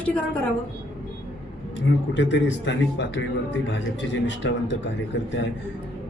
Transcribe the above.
स्पष्टीकरण करावं. म्हणून कुठेतरी स्थानिक पातळीवरती भाजपचे जे निष्ठावंत कार्यकर्ते आहेत.